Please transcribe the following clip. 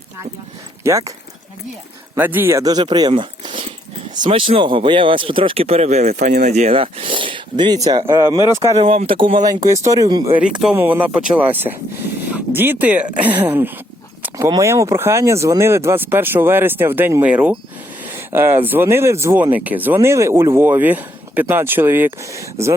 Надя. Як? Надія. Надія, дуже приємно. Смачного, бо я вас трошки перебили, пані Надія. Да. Дивіться, ми розкажемо вам таку маленьку історію. Рік тому вона почалася. Діти, по моєму проханню, дзвонили 21 вересня в День миру. Дзвонили в дзвоники. Дзвонили у Львові 15 чоловік.